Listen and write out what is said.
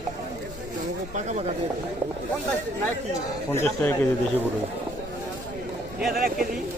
50 টাকা কেজি দেশি বড়ই।